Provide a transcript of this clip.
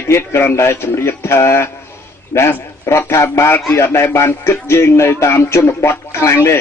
ទៀតគ្រាន់តែជម្រាបថាណា រដ្ឋាភិបាលគឺអត់ដែលបានគិតយើងនៅតាមជនបទខ្លាំងទេ។